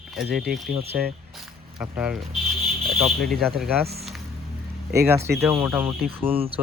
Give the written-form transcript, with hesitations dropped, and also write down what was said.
এই যে এটি একটি হচ্ছে আপনার টপলেডি জাতের গাছ। এই গাছটিতেও মোটামুটি ফুল।